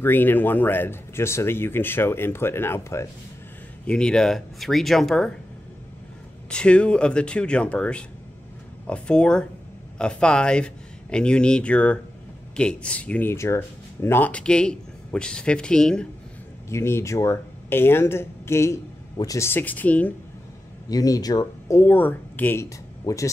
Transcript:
Green and one red, just so that you can show input and output. You need a 3 jumper, 2 of the 2 jumpers, a 4, a 5, and you need your gates. You need your NOT gate, which is 15. You need your AND gate, which is 16. You need your OR gate, which is